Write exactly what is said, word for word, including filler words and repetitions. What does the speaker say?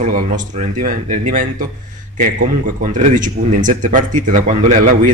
Dal nostro rendimento, che comunque con tredici punti in sette partite da quando lei è alla guida.